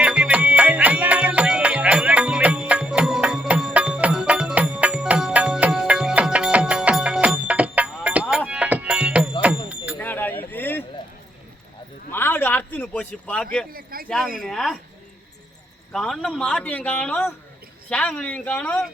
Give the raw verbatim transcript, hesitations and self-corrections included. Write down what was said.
என்னடா இது? மாடு அறுத்துன்னு போச்சு பாக்கு. சாங்கனு காணும், மாட்டையும் காணும், சாங்கனையும் காணும்.